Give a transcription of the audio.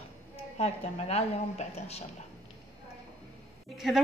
هكذا معايا ومن بعد ان شاء الله. هذا.